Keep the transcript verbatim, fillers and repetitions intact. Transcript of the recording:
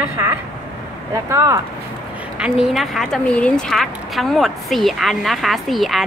นะคะ แล้วก็ อันนี้นะคะจะมีลิ้นชักทั้งหมดสี่อันนะคะสี่อัน